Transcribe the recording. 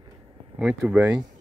Muito bem.